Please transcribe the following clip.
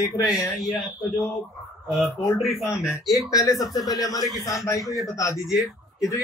देख रहे हैं ये आपका जो पोल्ट्री फार्म है, एक पहले सबसे पहले हमारे किसान भाई को ये बता दीजिए कि जो।